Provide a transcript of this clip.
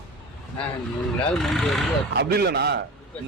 நான் உங்களால் முடிஞ்ச வரைக்கும். அப்படி இல்லைண்ணா.